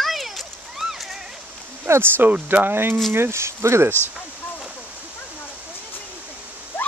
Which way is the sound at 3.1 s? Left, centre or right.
Right.